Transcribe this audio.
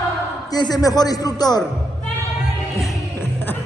¿Quién es el mejor instructor?